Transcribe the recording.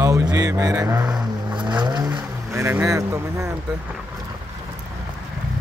OG, miren. Miren esto, mi gente.